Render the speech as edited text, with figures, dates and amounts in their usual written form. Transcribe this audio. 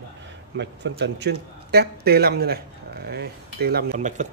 Mạch phân tần chuyên tép T5 như này. Đấy, T5. Còn mạch phân.